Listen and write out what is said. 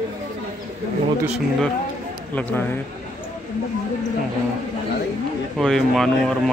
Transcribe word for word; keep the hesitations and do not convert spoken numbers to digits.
बहुत ही सुंदर लग रहा है। और ये मानव और।